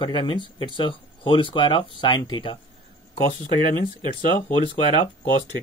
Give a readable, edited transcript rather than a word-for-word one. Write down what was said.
Theta means it's a whole square of sine theta. Cos square theta means it's a whole square of cos theta.